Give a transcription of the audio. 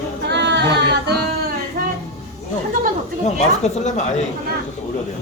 하나, 둘, 셋. 한 장만 더 찍을게요. 형 마스크 쓰려면 아예 올려도 돼요.